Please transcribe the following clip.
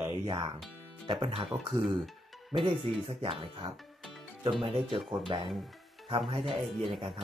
ๆอย่าง แต่ปัญหาก็คือไม่ได้ซีสักอย่างเลยครับ จนมาได้เจอโค้ชแบงค์ทำให้ได้ไอเดียในการทำ